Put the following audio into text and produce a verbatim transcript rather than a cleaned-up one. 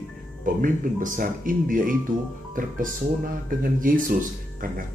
Pemimpin besar India itu terpesona dengan Yesus karena